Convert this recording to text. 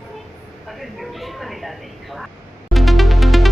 अगर न्यूट्रिशन वाले दाल नहीं खाओ।